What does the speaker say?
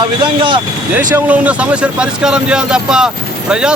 ఆ విధంగా దేశంలో ఉన్న సమస్యలు పరిష్కారం చేయాలి తప్ప ప్రజా.